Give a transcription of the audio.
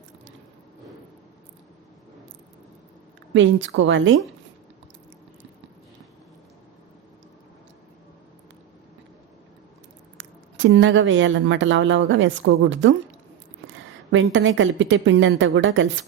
వేయించుకోవాలి. చిన్నగా వేయాలన్నమాట, లావులావుగా వేసుకోకూడదు. వెంటనే కలిపితే పిండి అంతా కూడా కలిసి.